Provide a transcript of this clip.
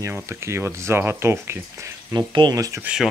Вот такие вот заготовки. Но полностью все.